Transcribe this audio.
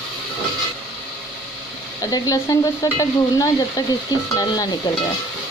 अदरक लहसुन को इस वक्त तक भूनना जब तक इसकी स्मेल ना निकल जाए।